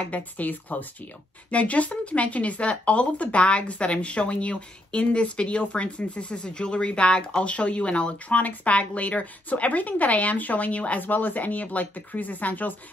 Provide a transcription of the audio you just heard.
That stays close to you. Now, just something to mention is that all of the bags that I'm showing you in this video, for instance, this is a jewelry bag. I'll show you an electronics bag later. So everything that I am showing you, as well as any of like the cruise essentials,